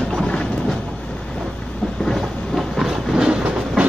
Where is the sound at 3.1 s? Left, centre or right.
Centre.